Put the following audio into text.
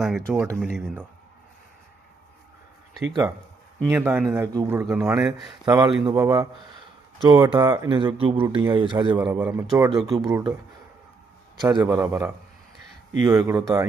توهان کي 64 ملي ويندو. ٺيڪ آ، ائين توهان هن جا ڪيوب روٽ ڪندو. هاڻي سوال ايندو بابا 64 آ، ان جو ڪيوب روٽ ائين آ، اهو ڇا جي برابر آ؟ 64 جو ڪيوب روٽ ڇا جي برابر آ؟ اهو هڪڙو توهان.